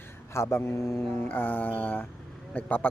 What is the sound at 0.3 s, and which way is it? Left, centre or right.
Speech, left.